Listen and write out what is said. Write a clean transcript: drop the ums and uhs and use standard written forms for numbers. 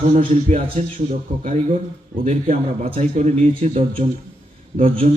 শিল্পী আছেন, সুদক্ষ কারিগর, ওদেরকে আমরা বাছাই করে নিয়েছি 10 জন।